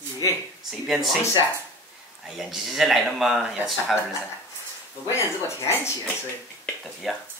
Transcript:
随便吃。哎呀，你来了嘛，要吃好点噻。不关键这个天气吃。对呀。